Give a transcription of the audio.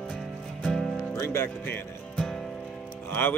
Bring back the panhead. I